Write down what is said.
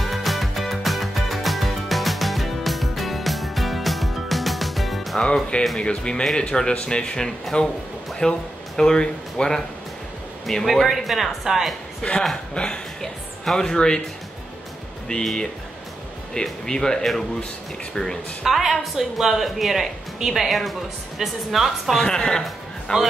Okay, amigos, we made it to our destination. Hillary, what mi amor. We've already been outside. So yes. How would you rate the Viva Aerobus experience? I absolutely love Viva Aerobus. This is not sponsored. Although